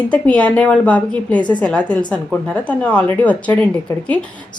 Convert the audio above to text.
ఇంతకు మీ అన్నయ్య వాళ్ళ బాబుకి ఈ ప్లేసెస్ ఎలా తెలుసు అనుకుంటున్నారా? తను ఆల్రెడీ వచ్చాడండి ఇక్కడికి.